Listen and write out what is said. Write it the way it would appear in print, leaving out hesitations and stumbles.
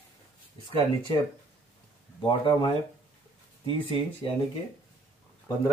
इसका नीचे बॉटम है 30 इंच, यानी कि 15।